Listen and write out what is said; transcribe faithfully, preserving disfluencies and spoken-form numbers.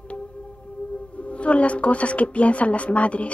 Son las cosas que piensan las madres.